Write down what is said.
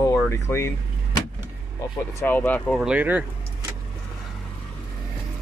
Already clean. I'll put the towel back over later.